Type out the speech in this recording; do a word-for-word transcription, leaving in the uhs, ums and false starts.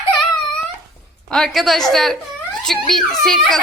Arkadaşlar, küçük bir set.